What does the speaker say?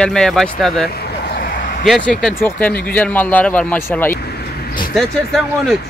Gelmeye başladı. Gerçekten çok temiz güzel malları var maşallah. Seçersen 13.